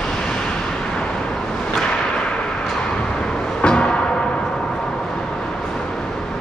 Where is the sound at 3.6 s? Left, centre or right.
Centre.